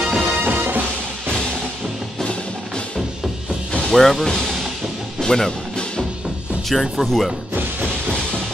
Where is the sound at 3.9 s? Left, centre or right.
Centre.